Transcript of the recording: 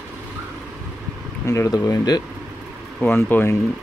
അതിന്റെ അടുത്ത പോയിൻറ്റ് 1.